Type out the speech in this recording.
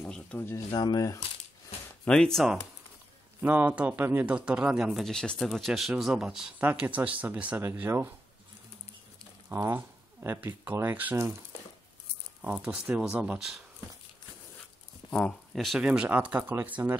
Może tu gdzieś damy. No i co? No to pewnie doktor Radian będzie się z tego cieszył. Zobacz, takie coś sobie Sebek wziął. O, Epic Collection. O, tu z tyłu zobacz. O, jeszcze wiem, że Atka kolekcjoner.